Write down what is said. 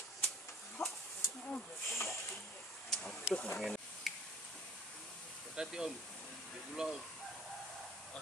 Aduh, ngene. Tadi Om, di pulau.